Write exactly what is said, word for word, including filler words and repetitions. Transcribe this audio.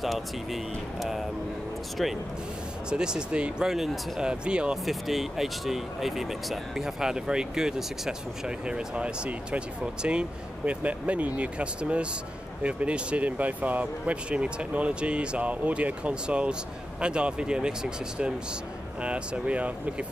Style T V um, stream. So this is the Roland uh, V R fifty H D A V mixer. We have had a very good and successful show here at I S E twenty fourteen. We have met many new customers who have been interested in both our web streaming technologies, our audio consoles and our video mixing systems. Uh, so we are looking